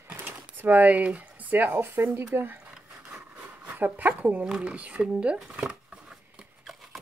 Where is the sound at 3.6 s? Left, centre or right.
Right.